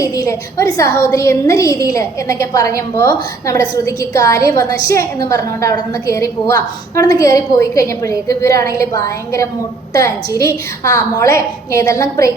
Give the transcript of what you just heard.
രീതിയിൽ, ഒരു സഹോദരി എന്ന രീതിയിൽ എന്നൊക്കെ പറയുമ്പോൾ നമ്മുടെ ശ്രുതിക്ക് കാര്യം വന്ന് ശേ എന്ന് പറഞ്ഞുകൊണ്ട് അവിടെ നിന്ന് കയറി പോവുക. അവിടെ നിന്ന് കയറി പോയി കഴിഞ്ഞപ്പോഴേക്കും ഇവരാണെങ്കിൽ ഭയങ്കര മുട്ടൻ ചിരി. ആ മോളെ, ഏതെല്ലാം.